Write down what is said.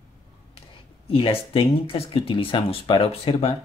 Y las técnicas que utilizamos para observar.